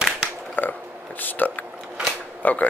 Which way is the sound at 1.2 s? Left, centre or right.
Left.